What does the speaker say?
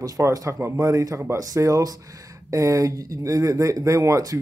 As far as talking about money, talking about sales, and they want to